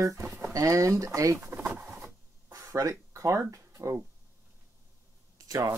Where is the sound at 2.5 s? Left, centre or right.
Right.